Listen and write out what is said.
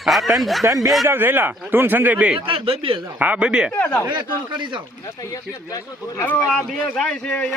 હા, તમે બે જાવ જયલા, તું ને સંજય બે. હા, બે બે. આ બે જાય છે.